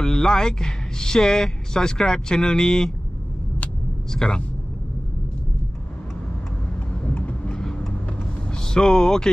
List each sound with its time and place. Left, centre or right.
0.0 s speech: centre
4.1 s speech: centre
6.9 s vehicle: left
7.5 s vehicle: centre
8.6 s speech: centre